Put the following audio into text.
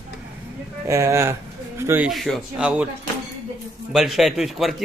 Что еще? А вот большая, то есть квартира.